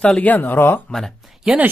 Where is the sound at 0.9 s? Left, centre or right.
Centre.